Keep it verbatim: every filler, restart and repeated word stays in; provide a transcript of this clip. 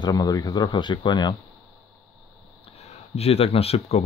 Tramadol i Hydrochor się kłania. Dzisiaj tak na szybko,